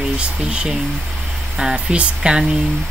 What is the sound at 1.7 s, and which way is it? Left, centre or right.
Speech, right.